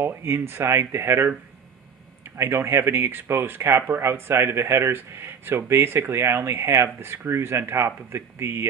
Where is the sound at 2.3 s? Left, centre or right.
Right.